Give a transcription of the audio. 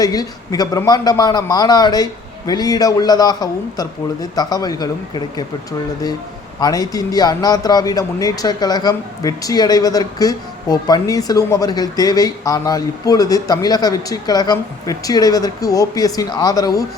மிக பிரம்மாண்டமான மாநாடை வெளியிட உள்ளதாகவும் தற்பொழுது தகவல்களும் கிடைக்கப்பெற்றுள்ளது. அனைத்து இந்திய அண்ணா திராவிட முன்னேற்றக் கழகம் வெற்றியடைவதற்கு ஓ பன்னீர்செல்வம் அவர்கள் தேவை. ஆனால் இப்பொழுது தமிழக வெற்றிக் கழகம் வெற்றியடைவதற்கு ஓபிஎஸ்ஸின் ஆதரவு.